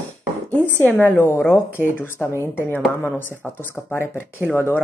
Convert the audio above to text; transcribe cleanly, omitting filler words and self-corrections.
Insieme a loro, che giustamente mia mamma non si è fatto scappare perché lo adora.